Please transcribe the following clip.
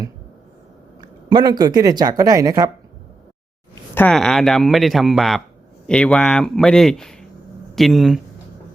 ไม่ต้องเกิดคริสตจักรก็ได้นะครับ ถ้าอาดัมไม่ได้ทำบาป เอวาไม่ได้ กิน